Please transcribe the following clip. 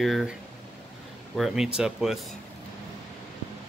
Here where it meets up with.